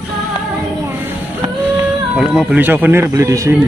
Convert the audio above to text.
Kalau mau beli souvenir beli di sini.